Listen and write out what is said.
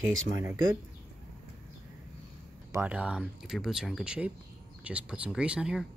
Case mine are good. But if your boots are in good shape, just put some grease on here.